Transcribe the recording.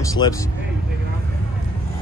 Slips.